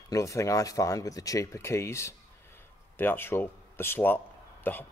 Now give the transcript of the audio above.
Another thing I find with the cheaper keys, the slot, the